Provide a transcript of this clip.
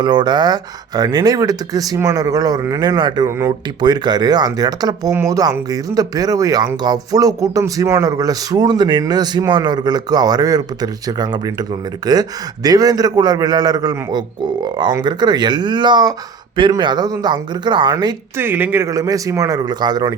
அவர்களோட நினைவிடத்துக்கு சீமானவர்கள் ஒரு நினைவு நாட்டு நோட்டி போயிருக்காரு. அந்த இடத்துல போகும்போது அங்கே இருந்த பேரவை, அங்கே அவ்வளோ கூட்டம் சீமானவர்களை சூழ்ந்து நின்று சீமானவர்களுக்கு வரவேற்பு தெரிவிச்சிருக்காங்க அப்படின்றது ஒன்று இருக்குது. தேவேந்திர குல வேளாளர்கள் அங்கே இருக்கிற எல்லா பேருமே, அதாவது வந்து அங்கே இருக்கிற அனைத்து இளைஞர்களுமே சீமானவர்களுக்கு ஆதரவாக.